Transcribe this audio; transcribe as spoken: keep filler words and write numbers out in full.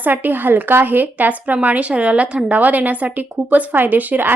साठी हलका आहे, त्याचप्रमाणे शरीराला थंडावा देण्यासाठी खूपच फायदेशीर आहे.